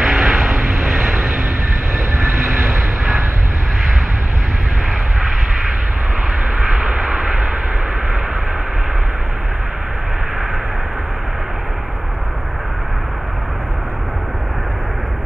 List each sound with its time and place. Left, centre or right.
0.0 s vehicle: centre
6.6 s vehicle: centre